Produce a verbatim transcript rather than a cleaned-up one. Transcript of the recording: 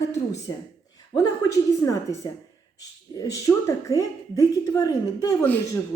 Катруся. Вона хоче дізнатися, що таке дикі тварини, де вони живуть.